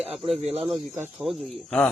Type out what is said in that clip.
આપણે વેલાનો વિકાસ થવો જોઈએ. હા.